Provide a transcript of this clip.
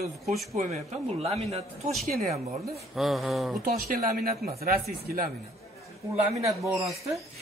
Qo'shib qo'ymayapman. Bu laminatni Toshkentda ham borda. Ha. Bu Toshkent laminat emas, российский laminat. U laminat borasida.